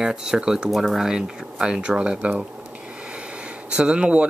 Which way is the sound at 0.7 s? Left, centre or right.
Centre.